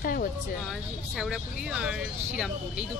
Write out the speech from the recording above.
হচ্ছে? শেওড়াফুলি আর শ্রীরামপুর, এই দুটো।